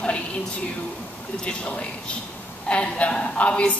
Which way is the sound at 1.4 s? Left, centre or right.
Centre.